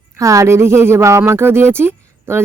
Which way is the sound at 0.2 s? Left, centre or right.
Right.